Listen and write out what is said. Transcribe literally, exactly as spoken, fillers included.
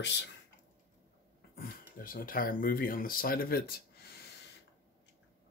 There's an entire movie on the side of it.